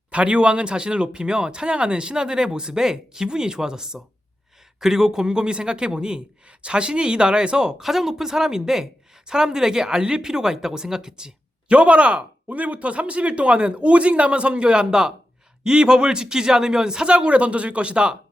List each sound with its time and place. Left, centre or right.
0.1 s speech: right
7.8 s speech: centre
11.7 s speech: right